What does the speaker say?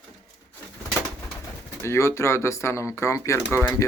Jutro dostaną kąpiel gołębie.